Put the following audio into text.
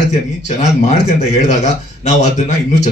ನೀನ್ ಚೆನ್ನಾಗಿ ಮಾಡ್ತೀಯ ಅಂತ ಹೇಳಿದಾಗ ನಾವು ಅದನ್ನ ಇನ್ನೂ.